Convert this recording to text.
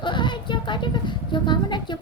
เกี่ยวกับ เกี่ยวกับมันได้เกี่ยว